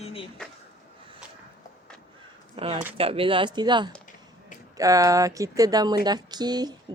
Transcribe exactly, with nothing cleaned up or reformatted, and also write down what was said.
Ni. Ha, cakap Bella Astillah. Uh, kita dah mendaki.